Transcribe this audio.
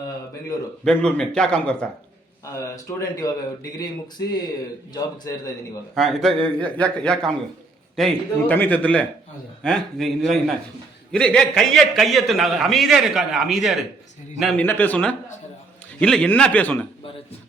ಬೆಂಗಳೂರು. बेंगलुरु में क्या काम करता है? ಸ್ಟೂಡೆಂಟ್. ಇವಾಗ ಡಿಗ್ರಿ ಮುಗಿಸಿ ಜಾಬ್ ಸೇರ್ತಾ ಇದ್ದೀನಿ ಇವಾಗ. हाँ, इधर या काम. டேய், உன் தமிழ் தெரியுதுல்ல? ஆ, இது என்ன இது? டேய், கையெத்து. நான் அமைதியா இரு, அமைதியா இரு. என்ன பேர் சொன்ன? இல்லை, என்ன பேர் சொன்ன? ಭರತ್.